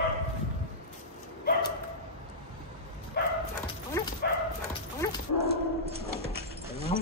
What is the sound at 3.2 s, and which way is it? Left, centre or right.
Bow-wow, left.